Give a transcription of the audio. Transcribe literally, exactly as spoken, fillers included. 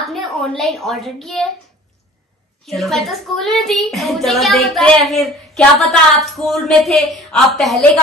आपने online order किया है? चलो मैं तो स्कूल में थी, मुझे चलो देखते हैं फिर, क्या पता आप स्कूल में थे, आप पहले का।